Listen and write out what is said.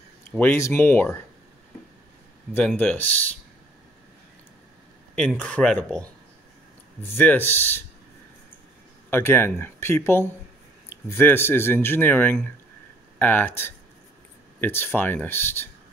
Weighs more than this. Incredible. This, again, people, this is engineering at its finest.